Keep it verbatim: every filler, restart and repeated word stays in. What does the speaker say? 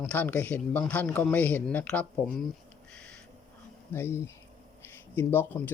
บางท่านก็เห็นบางท่านก็ไม่เห็นนะครับผม ใน inbox ผมจะ